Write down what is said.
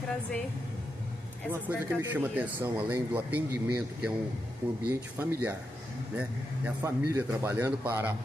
Trazer. Uma coisa que me chama atenção, além do atendimento, que é um ambiente familiar, né? É a família trabalhando para